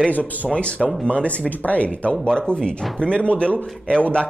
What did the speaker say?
Três opções, então manda esse vídeo para ele. Então bora pro vídeo. O primeiro modelo é o da